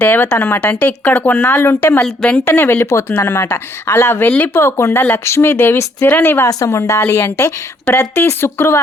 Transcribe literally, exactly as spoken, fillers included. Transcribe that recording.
దేవత అనమాట. అంటే ఇక్కడ కొన్నాళ్ళు ఉంటే మళ్ళీ వెంటనే వెళ్ళిపోతుంది అనమాట. అలా వెళ్ళిపోకుండా లక్ష్మీదేవి స్థిర నివాసం ఉండాలి అంటే ప్రతి శుక్రవారం.